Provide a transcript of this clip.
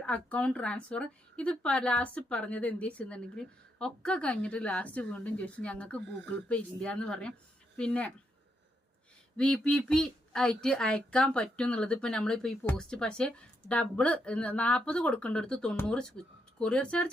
Account transfer. ഇത് last പറഞ്ഞത് എന്ത് വെച്ചിട്ടുണ്ടെങ്കിൽ ഒക്കെ കഴിഞ്ഞിട്ട് ലാസ്റ്റ് വീണ്ടും ചോദിച്ചു ഞങ്ങൾക്ക് ഗൂഗിൾ പേ ഇല്ല എന്ന് പറയും. പിന്നെ VPP ആയിട്ട് അയക്കാൻ പറ്റും എന്നുള്ളത് ഇപ്പം നമ്മളിപ്പോൾ ഈ പോസ്റ്റ് പക്ഷേ ഡബിള് 40 കൊടുക്കേണ്ടടുത്ത് 90 കൊറിയർ ചാർജ്.